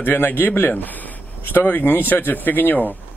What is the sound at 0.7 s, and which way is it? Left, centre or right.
Speech, left.